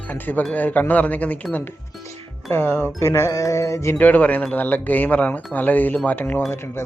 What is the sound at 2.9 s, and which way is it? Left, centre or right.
Music, left.